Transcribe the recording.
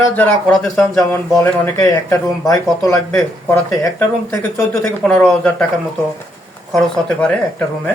যারা করাতে চান, যেমন বলেন অনেকে একটা রুম ভাই কত লাগবে করাতে, একটা রুম থেকে 14 থেকে 15 হাজার টাকার মতো খরচ হতে পারে একটা রুমে।